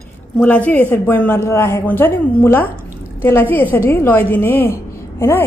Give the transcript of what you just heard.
मुला चाहिँ यसरी बयममा राखेको हुन्छ नि मुला, त्यसलाई चाहिँ यसरी लगाइदिने हैन।